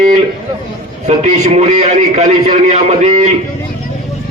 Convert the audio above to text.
सतीश मोरे आणि कालीचरण यामधील.